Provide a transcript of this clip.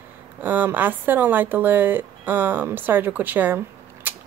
I sit on like the little surgical chair.